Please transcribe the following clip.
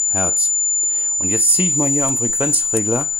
Hertz. Und jetzt ziehe ich mal hier am Frequenzregler.